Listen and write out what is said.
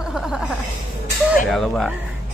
Ya halo, Pak.